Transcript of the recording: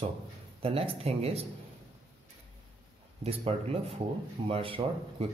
So the next thing is this particular 4 merge sort, quick.